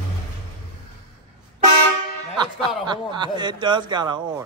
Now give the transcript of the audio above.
Now it's got a horn too. It does got a horn.